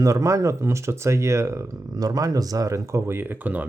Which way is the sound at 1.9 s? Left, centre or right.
Right.